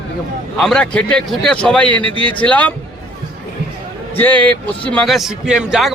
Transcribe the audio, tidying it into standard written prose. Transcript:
আমরা খেটে খুঁটে সবাই এনে দিয়েছিলাম যে পশ্চিমবঙ্গে সিপিএম যাক।